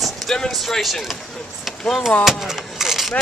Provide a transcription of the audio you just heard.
Demonstration. Come on.